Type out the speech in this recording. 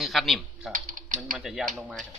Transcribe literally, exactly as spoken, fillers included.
คือคลัตช์นิ่ม ครับ มันมันจะยันลงมา